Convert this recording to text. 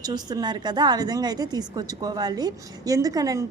చూస్తున్నారు కదా, ఆ విధంగా అయితే తీసుకొచ్చుకోవాలి. ఎందుకనంటే.